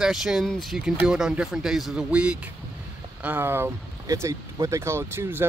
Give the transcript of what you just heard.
Sessions, you can do it on different days of the week. It's a what they call a two-zone.